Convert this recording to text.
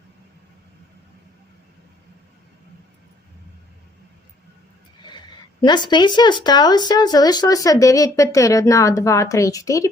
На спиці залишилося 9 петель. 1, 2, 3, 4,